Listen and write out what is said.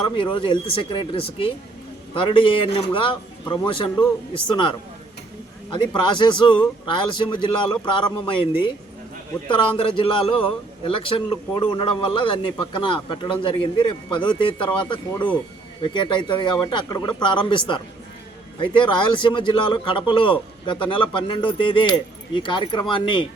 ఈరోజు health సెక్రటరీస్కి third ఏఎన్ఎంగా ప్రమోషన్లు ఇస్తున్నారు. అది ప్రాసెస్ రాయలసీమ జిల్లాలో ప్రారంభమైంది. ఉత్తరాంధ్ర జిల్లాలో ఎలక్షన్లు కోడ్ ఉండడం వల్ల దాన్ని పక్కన పెట్టడం జరిగింది. రేపు 10వ తేదీ తర్వాత కోడ్ వెకేట్ అవుతుంది కాబట్టి అక్కడ కూడా ప్రారంభిస్తారు. అయితే రాయలసీమ జిల్లాలో కడపలో గత నెల 12వ తేదీ ఈ కార్యక్రమాన్ని